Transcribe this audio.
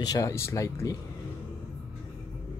Siya slightly.